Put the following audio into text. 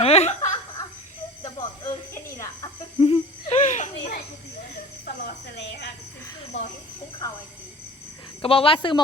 จะบอกเออแค่นี้ล่ะ นี่สลอสแลค่ะซื้อหมอหุงข้าวไอ้จี ก็บอกว่าซื้อหม้อ